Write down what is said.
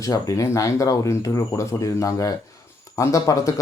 அப்படின்னு நயன்தாரா ஒரு இன்டர்வியூ கூட சொல்லியிருந்தாங்க. அந்த படத்துக்கு.